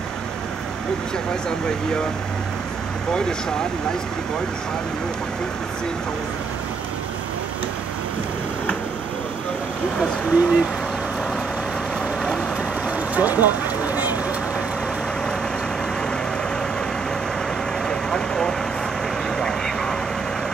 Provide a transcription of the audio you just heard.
Möglicherweise haben wir hier Gebäudeschaden, leichten Gebäudeschaden in Höhe von 5.000 bis 10.000. Lukas-Klinik. Der Brandort ist begehbar.